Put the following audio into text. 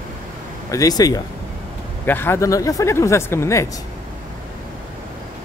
Mas é isso aí, ó. Agarrada na... Já falei que não usar essa caminhonete?